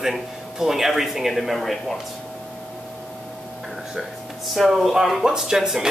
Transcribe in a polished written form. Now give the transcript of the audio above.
Than pulling everything into memory at once. So what's Gensim?